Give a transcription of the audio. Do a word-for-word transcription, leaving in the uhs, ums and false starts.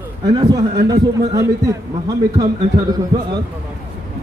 And that's what and that's what Muhammad did. Muhammad come and tried to convert us.